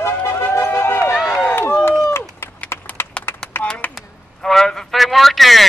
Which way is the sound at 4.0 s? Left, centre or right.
Centre.